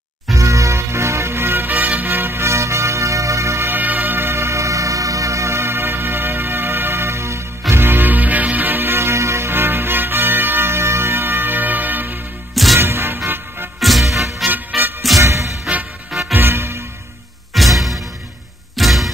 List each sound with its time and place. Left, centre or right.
0.3 s music: right
3.7 s music: right
7.7 s music: right
12.7 s music: right
13.7 s music: centre
15.1 s music: right
16.1 s music: centre
16.3 s music: right
17.6 s music: centre